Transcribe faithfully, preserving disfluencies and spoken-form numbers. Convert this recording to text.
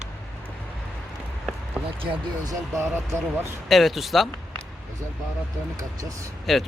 Buna kendi özel baharatları var. Evet ustam. Özel baharatlarını katacağız. Evet.